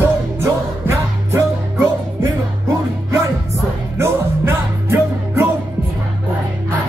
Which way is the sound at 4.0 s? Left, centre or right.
Right.